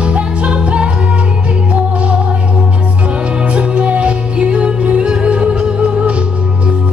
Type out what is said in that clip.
That your baby boy has come to make you new?